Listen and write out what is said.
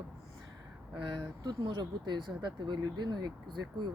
Тут може бути згадати ви людину, з якою